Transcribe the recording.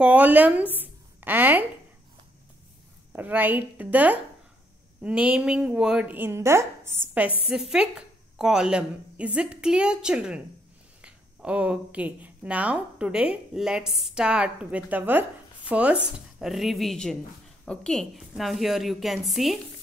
Columns and write the naming word in the specific column. Is it clear, children? Okay, now today let's start with our first revision. Okay, now here you can see.